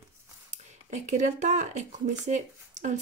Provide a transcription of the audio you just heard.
È che in realtà è come se al